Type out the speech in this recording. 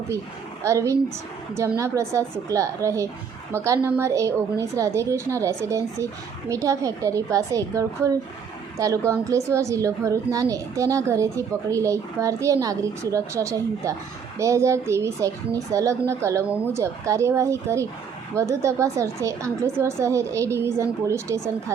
આરોપી અરવિંદ જમનાપ્રસાદ શુક્લા, રહે મકાન નંબર A19, Radhekrishna residency, મીઠા ફેક્ટરી પાસે, ગડખોલ, તાલુકો અંકલેશ્વર, જિલ્લો ભરૂચનાને તેના ઘરેથી પકડી લઈ ભારતીય નાગરિક સુરક્ષા સંહિતા 2023 એક્ટની સંલગ્ન કલમો મુજબ કાર્યવાહી કરી વધુ તપાસ અર્થે અંકલેશ્વર શહેર એ division police station ખાતે.